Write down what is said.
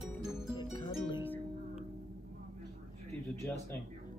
Cuddly. She keeps adjusting.